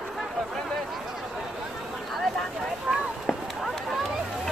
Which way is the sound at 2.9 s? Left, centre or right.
Centre.